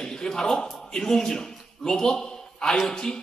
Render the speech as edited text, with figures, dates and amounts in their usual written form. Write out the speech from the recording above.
그게 바로 인공지능, 로봇, IoT,